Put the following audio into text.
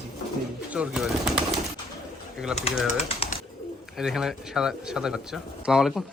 চরকি বাজে, এগুলো বিক্রি হবে। এই এখানে সাদা সাদা বাচ্চা। আসসালামু আলাইকুম।